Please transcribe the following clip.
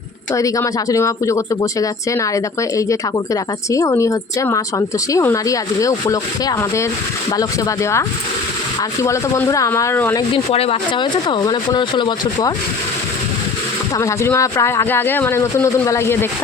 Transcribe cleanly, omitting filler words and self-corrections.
তো এদিকে আমার শাশুড়ি মা পুজো করতে বসে গেছেন। আর দেখো এই যে ঠাকুরকে দেখাচ্ছি, উনি হচ্ছে মা সন্তোষী, ওনারই আজকে উপলক্ষে আমাদের বালক সেবা দেওয়া। আর কি বলতো বন্ধুরা, আমার অনেক দিন পরে বাচ্চা হয়েছে তো, মানে 15-16 বছর পর। তো আমার শাশুড়ি মা প্রায় আগে আগে মানে নতুন নতুন বেলা গিয়ে দেখতাম।